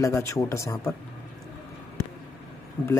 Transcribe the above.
लगा छोटा सा यहाँ पर।